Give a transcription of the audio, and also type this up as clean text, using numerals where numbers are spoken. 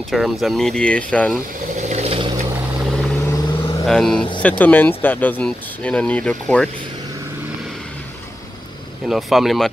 Terms of mediation and settlements that doesn't, you know, need a court. You know, family matters.